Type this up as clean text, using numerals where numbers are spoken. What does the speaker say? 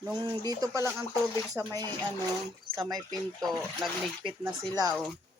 Nung dito pa lang ang tubig sa may ano, sa may pinto, nagligpit na sila oh.